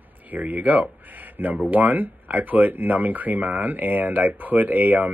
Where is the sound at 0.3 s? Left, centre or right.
Right.